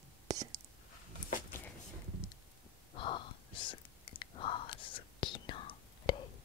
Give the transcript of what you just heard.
ホースキのレイ。